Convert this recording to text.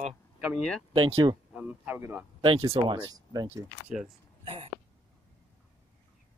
Coming here. Thank you. And have a good one. Thank you so much. Thank you. Cheers.